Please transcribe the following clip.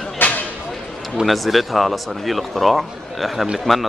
ونزلتها على صناديق الاقتراع. إحنا بنتمنى.